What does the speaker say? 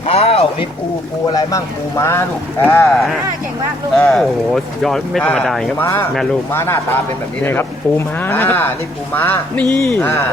อ้าวมีปูปูอะไรมั่งปูม้าลูก เก่งมากลูก เออ โอ้โหสุดยอดไม่ธรรมดาครับ ปูม้า แม่ลูก ปูม้าหน้าตาเป็นแบบนี้ นี่ครับ ปูม้านะครับ นี่ปูม้า นี่